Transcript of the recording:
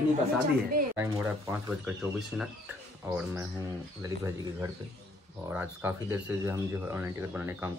का शादी है। टाइम हो रहा है 5:24 और मैं हूँ ललित भाई जी के घर पे। और आज काफ़ी देर से जो हम जो है ऑनलाइन टिकट बनाने का काम।